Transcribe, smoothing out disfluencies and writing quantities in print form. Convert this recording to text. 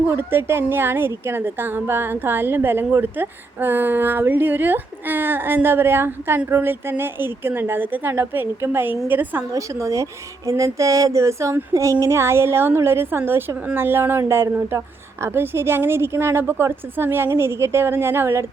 കൊടുത്തിട്ട് തന്നെയാണ് ഇരിക്കണത്. കാലിന് ബലം കൊടുത്ത് അവളുടെ ഒരു എന്താ പറയുക കൺട്രോളിൽ തന്നെ ഇരിക്കുന്നുണ്ട്. അതൊക്കെ കണ്ടപ്പോൾ എനിക്കും ഭയങ്കര സന്തോഷം തോന്നി. ഇന്നത്തെ ദിവസം ഇങ്ങനെ ആയല്ലോ എന്നുള്ളൊരു സന്തോഷം നല്ലോണം ഉണ്ടായിരുന്നു കേട്ടോ. അപ്പോൾ ശരി, അങ്ങനെ ഇരിക്കണ കണ്ടപ്പോൾ കുറച്ച് സമയം അങ്ങനെ ഇരിക്കട്ടെ പറഞ്ഞ് ഞാൻ അവളുടെ.